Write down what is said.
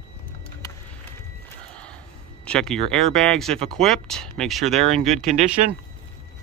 Check your airbags if equipped. Make sure they're in good condition.